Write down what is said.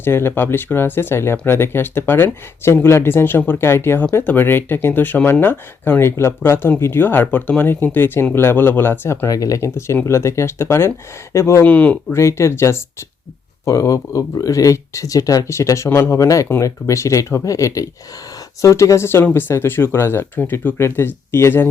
চ্যানেলে পাবলিশ করা আছে, চাইলে আপনারা দেখে আসতে পারেন। চেনগুলোর ডিজাইন সম্পর্কে আইডিয়া হবে, তবে রেটটা কিন্তু সমান না, কারণ এগুলা পুরাতন ভিডিও আর বর্তমানে কিন্তু এই চেনগুলো অ্যাভেলেবল আছে। আপনারা গেলে কিন্তু চেনগুলো দেখে আসতে পারেন এবং রেটের জাস্ট রেট যেটা আর কি সেটা সমান হবে না, এখন একটু বেশি রেট হবে এটাই। সো ঠিক আছে, চলুন বিস্তারিত শুরু করা যাক। 22 ক্যারেট দিয়ে জানিয়ে।